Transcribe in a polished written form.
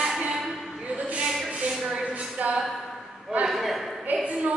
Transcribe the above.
At him, you're looking at your fingers and stuff. Oh, come here. It's normal.